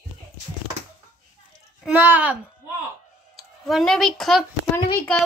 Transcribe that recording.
Mom. What? When do we come? When do we go?